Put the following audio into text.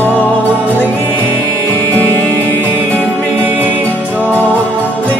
Don't leave me, don't.